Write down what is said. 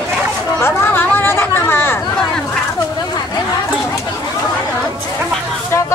Mở nó tắt ra mà.